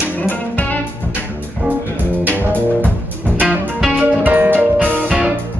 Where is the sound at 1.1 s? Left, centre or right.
Right.